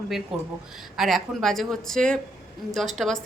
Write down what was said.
বের করব। আর এখন বাজে হচ্ছে 10টা বাজতে।